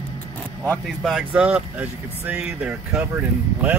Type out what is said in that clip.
Lock these bags up. As you can see, they're covered in leather.